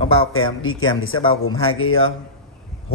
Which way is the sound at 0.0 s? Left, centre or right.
Centre.